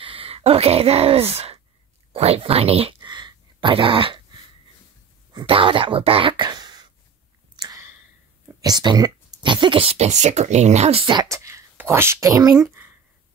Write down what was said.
Okay, that was quite funny. But, now that we're back, I think it's been secretly announced that Plush Gaming